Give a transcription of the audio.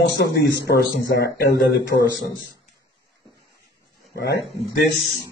Most of these persons are elderly persons, right? This